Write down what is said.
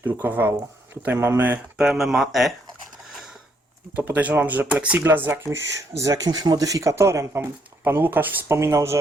Drukowało. Tutaj mamy PMMA E. To podejrzewam, że plexiglas z jakimś modyfikatorem. Tam pan Łukasz wspominał, że